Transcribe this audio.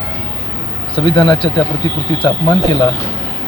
संविधानाच्या त्या प्रतिकृतीचा अपमान केला.